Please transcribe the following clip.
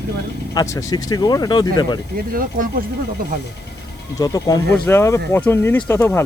আচ্ছা, 60 গোবর এটাও দিতে পারি। এতে যত কম্পোস্ট দেবেন তত ভালো। যত কম্পোস্ট দেওয়া হবে পচন জিনিস তত ভালো।